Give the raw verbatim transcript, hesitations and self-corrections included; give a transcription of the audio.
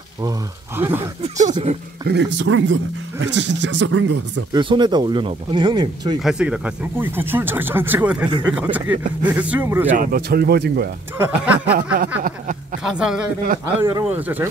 와. 아, 진짜 형님 소름 돋아. 아, 진짜 소름 돋았어. 여기 손에다 올려놔봐. 아니 형님, 저희 갈색이다, 갈색. 물고기 구출 작전 찍어야 되는데 왜 갑자기 내 수염으로 지금. 야, 너 젊어진 거야. 감사합니다. 아, 여러분, 저